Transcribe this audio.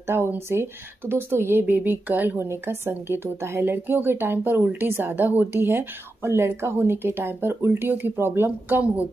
उनसे, तो दोस्तों ये बेबी गर्ल होने का संकेत होता है। लड़कियों के टाइम पर उल्टी ज़्यादा होती है और लड़का होने के टाइम पर उल्टियों की प्रॉब्लम कम होती।